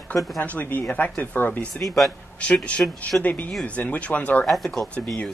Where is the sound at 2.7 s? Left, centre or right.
Centre.